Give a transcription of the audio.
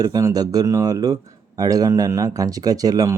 ఎవరికైనా దగ్గరున్న వాళ్ళు అడగండి అన్న. కంచికచర్ల.